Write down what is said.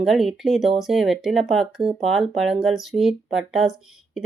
இட்லி, தோசை, வெற்றிலைப்பாக்கு, பால், பழங்கள், ஸ்வீட், பட்டாஸ். இது.